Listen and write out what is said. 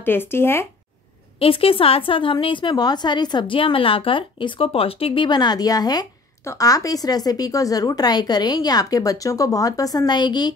Tasty है। इसके साथ साथ हमने इसमें बहुत सारी सब्जियां मिलाकर इसको पौष्टिक भी बना दिया है। तो आप इस रेसिपी को ज़रूर ट्राई करें, ये आपके बच्चों को बहुत पसंद आएगी।